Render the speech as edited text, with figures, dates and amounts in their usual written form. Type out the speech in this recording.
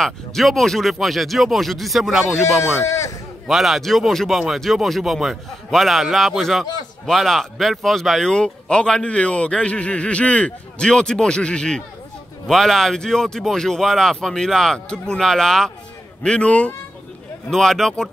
Di yo bonjou, lé franjen, di yo bonjou, di sé moun-la bonjou ban mwen. Vwala, di yo bonjou ban mwen, di yo bonjou ban mwen. Vwala, la aprézan, vwala, bèl fòs ba yo, òganizé yo, gay Jiji, Jiji, di yo on ti bonjou, Jiji. Vwala, di yo on ti bonjou, vwala, fanmi-la, tout moun-la la. Mi nou, nou adan kont.